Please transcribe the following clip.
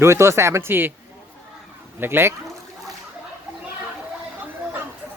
ดูไอ้ตัวแสบมันฉี่ เล็กๆ